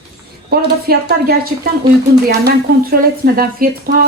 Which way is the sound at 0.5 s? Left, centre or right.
Right.